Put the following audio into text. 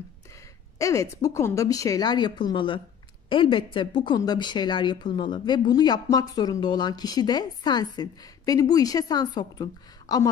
Evet, bu konuda bir şeyler yapılmalı. Elbette bu konuda bir şeyler yapılmalı ve bunu yapmak zorunda olan kişi de sensin. Beni bu işe sen soktun. Ama